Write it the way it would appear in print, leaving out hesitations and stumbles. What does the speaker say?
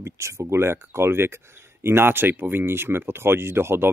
Czy w ogóle jakkolwiek inaczej powinniśmy podchodzić do hodowli.